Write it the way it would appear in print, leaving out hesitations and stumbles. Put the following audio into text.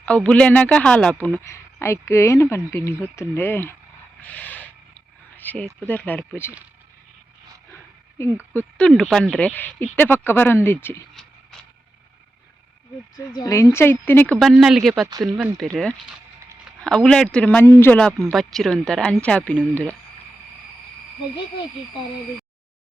ಅವು ಬುಲೆನಾಗ ಹಾಲಾಪುಂಡು. ಐಕ್ ಏನು ಪನ್ಪಿನಿ ಗೊತ್ತುಂಡೆ? ಶೇ ಪುದರ್ಲಾರ್ ಪೂಜೆ ಇಂಕ್ ಗೊತ್ತುಂಡು ಪಂಡ್ರೆ, ಇತ್ತೆ ಪಕ್ಕ ಬರೊಂದಿಜ್ಜಿ. ಇಂಚ ಇತ್ತಿನಕ್ ಬನ್ನಲಿಗೆ ಪತ್ತುನ್ ಪನ್ಪೆರ್. ಅವುಲ ಇಡ್ತುಡು ಮಂಜೊಲ ಆಪುಂಡು, ಪಚ್ಚಿರು ಒಂಥರ ಅಂಚ ಆಪಿನ ಉಂದುಲ.